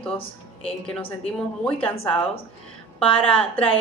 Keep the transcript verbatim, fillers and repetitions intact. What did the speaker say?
En que nos sentimos muy cansados para traer.